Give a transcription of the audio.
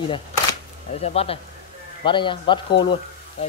Này. Đấy, sẽ vắt này. Vắt đây nhá, vắt khô luôn. Đây.